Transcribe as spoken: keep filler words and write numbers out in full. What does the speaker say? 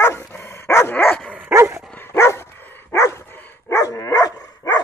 (no speech)